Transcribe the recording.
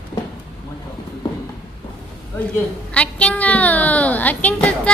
Ab Keeb, Ab Keeb txawj